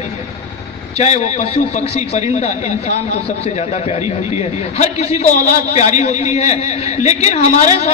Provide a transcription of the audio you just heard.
चाहे वो पशु पक्षी परिंदा, इंसान को सबसे ज्यादा प्यारी होती है। हर किसी को औलाद प्यारी होती है, लेकिन हमारे।